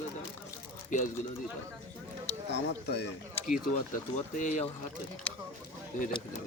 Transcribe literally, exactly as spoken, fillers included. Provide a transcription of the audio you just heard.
দাও, পেঁয়াজগুলো দিয়ে দাও। আমার তাই। কি তোমার তা তোমার তো এই হাতে এই দেখো।